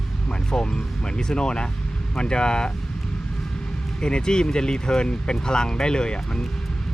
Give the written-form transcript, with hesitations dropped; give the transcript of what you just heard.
เหมือนโฟมเหมือน Mizuno นะ มันจะ Energy มันจะ return เป็นพลังได้เลยอ่ะมัน